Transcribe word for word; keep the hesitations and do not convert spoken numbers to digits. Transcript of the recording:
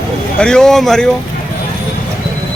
Hariom Hariom.